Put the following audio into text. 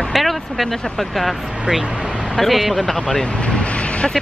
Pero mas maganda siya pagka spring. Pero mas maganda ka pa rin. Kasi.